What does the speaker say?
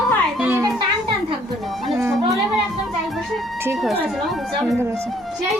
হয় তাহলে এটা টান টান থাকবে না, মানে ছোট হলে পরে একদম চারপাশে ঠিক হয়েছে, সুন্দর আছে। সেই।